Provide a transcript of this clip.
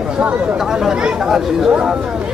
تعال.